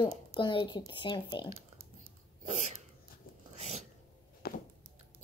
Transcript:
Gonna do the same thing.